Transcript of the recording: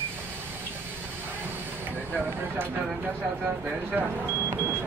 等一下，人家下车，人家下车，等一下。